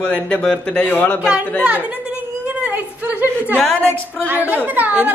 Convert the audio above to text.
എന്റെ ബർത്ത്ഡേ, ഓളെ ബർത്ത്ഡേ. ഞാൻ എക്സ്പ്രഷൻ.